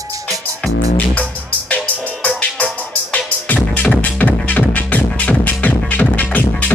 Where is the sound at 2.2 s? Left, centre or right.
Left.